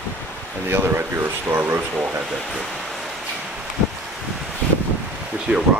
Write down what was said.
And the other Iberostar Rose Hall had that too. You see a rock.